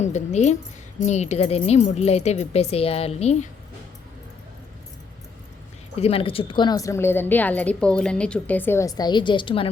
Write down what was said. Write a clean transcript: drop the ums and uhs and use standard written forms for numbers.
ఉంటుంది. నీట్గా దీన్ని ముడులు అయితే విప్పేసేయాలి. ఇది మనకి చుట్టుకోని అవసరం లేదండి, ఆల్రెడీ పోగులన్నీ చుట్టేసే వస్తాయి. జస్ట్ మనం.